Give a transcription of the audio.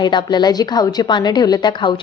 आपल्याला जी खाऊची पानं ठेवले त्या खाऊच्या.